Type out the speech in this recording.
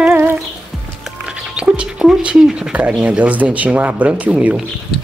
Cuti, cuti. A carinha dela, os dentinhos mais brancos que o meu.